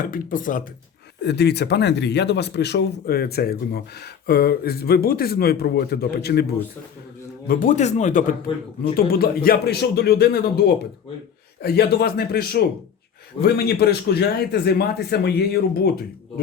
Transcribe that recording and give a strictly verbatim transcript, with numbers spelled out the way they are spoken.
Підписати. Дивіться, пане Андрій, я до вас прийшов, е, це як воно. е, Ви будете зі мною проводити допит чи не будете? Ви будете зі мною допит? Ну то будь ласка, я прийшов до людини на допит. Я до вас не прийшов. Ви мені перешкоджаєте займатися моєю роботою.